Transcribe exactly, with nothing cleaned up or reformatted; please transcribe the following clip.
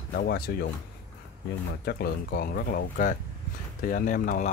Đã qua sử dụng nhưng mà chất lượng còn rất là ok. Thì anh em nào làm.